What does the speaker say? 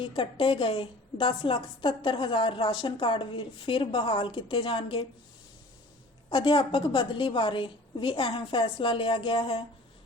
کٹے گئے 10,77,000 راشن کارڈ فیر بحال کیتے جان گے۔ ادھیاپک بدلی بارے وی اہم فیصلہ لیا گیا ہے۔